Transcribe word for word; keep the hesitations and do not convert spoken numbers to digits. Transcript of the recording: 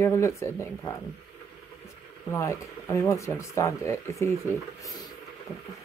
You ever looked at a knitting pattern? It's like, I mean, once you understand it, it's easy. But